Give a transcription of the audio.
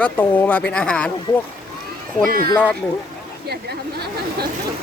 ก็โตมาเป็นอาหารของพวกคนอีกรอบหนึ่ง อย่าดราม่า